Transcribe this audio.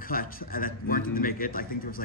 Cut that weren't to make it. I think there was like.